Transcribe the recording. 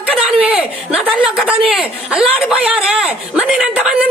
ఒక్కదానివి, నా తల్లి ఒక్కదాని అల్లాడిపోయారే. మరి నేను ఎంతమందిని?